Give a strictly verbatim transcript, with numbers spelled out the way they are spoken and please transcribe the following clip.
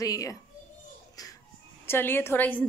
रही है। चलिए थोड़ा।